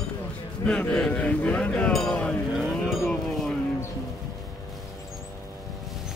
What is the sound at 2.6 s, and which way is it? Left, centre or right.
Vehicle, centre.